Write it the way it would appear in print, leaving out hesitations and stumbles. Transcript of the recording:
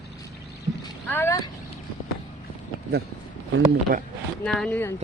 Ara. Da, kunin mo pa. Na ano yan?